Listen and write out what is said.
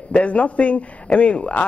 There's nothing, I mean,